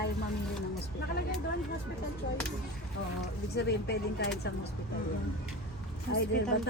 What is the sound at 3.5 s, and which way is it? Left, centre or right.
Speech, left.